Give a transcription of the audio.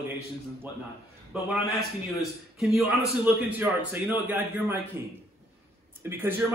Allegations and whatnot. But what I'm asking you is, can you honestly look into your heart and say, you know what, God, you're my king. And because you're